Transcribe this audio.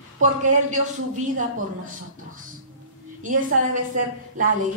Porque Él dio su vida por nosotros. Y esa debe ser la alegría.